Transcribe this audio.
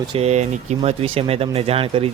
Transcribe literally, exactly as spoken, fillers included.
છે, એની કિંમત વિશે મેં તમને જાણ કરી.